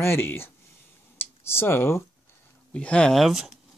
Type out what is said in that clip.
Alrighty. So, we have